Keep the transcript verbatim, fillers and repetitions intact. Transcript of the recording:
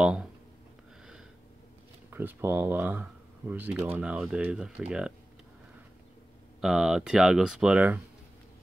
Chris Paul, uh, where's he going nowadays? I forget. Uh, Tiago Splitter.